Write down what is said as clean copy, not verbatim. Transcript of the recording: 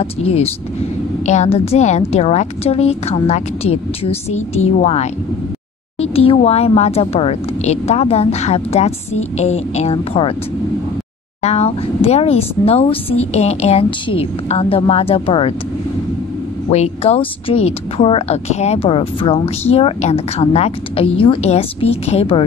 Used, and then directly connected to CDY. CDY motherboard, it doesn't have that CAN port. Now there is no CAN chip on the motherboard. We go straight pull a cable from here and connect a USB cable.